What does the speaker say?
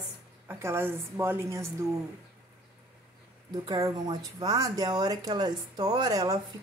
Aquelas bolinhas do carvão ativado, e a hora que ela estoura, ela fica.